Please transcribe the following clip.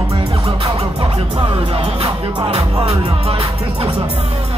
Man, it's a motherfucking murder. We talking about a murder, man. It's just a.